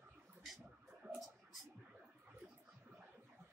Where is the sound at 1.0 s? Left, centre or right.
Right.